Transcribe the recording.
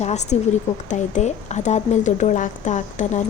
ಜಾಸ್ತಿ ಊರಿಗೆ ಹೋಗ್ತಾ ಇದ್ದೆ. ಅದಾದಮೇಲೆ ದೊಡ್ಡೋಳಾಗ್ತಾ ಆಗ್ತಾ ನಾನು.